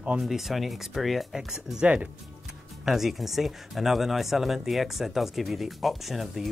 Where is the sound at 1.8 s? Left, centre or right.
Right.